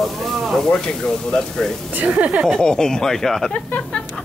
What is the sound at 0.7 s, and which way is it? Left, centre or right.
Speech, centre.